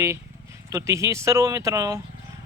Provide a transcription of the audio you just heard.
तुती ही सर्व मित्रांनो.